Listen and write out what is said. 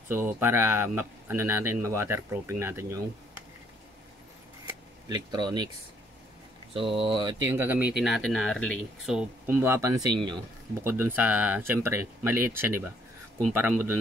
So para ano natin, ma-waterproofing natin yung electronics. So ito yung gagamitin natin na relay. So kung mapapansin nyo, bukod dun sa, syempre maliit siya, di ba? Kumpara mo dun.